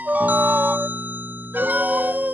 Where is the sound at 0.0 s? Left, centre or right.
Right.